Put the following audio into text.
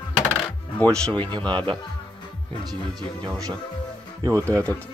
Большего и не надо. DVD у меня уже. И вот этот.